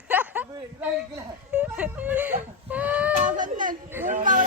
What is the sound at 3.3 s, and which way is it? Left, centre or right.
Baby cry, right.